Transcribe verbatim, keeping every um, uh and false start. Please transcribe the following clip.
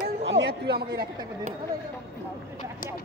আমি আর তুই আমাকে এই র্যাকেটটা একবার দে না।